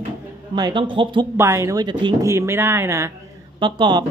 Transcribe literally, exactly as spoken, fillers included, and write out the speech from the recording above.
ใหม่ต้องครบทุกใบนะเว้ยจะทิ้งทีมไม่ได้นะ ประกอบ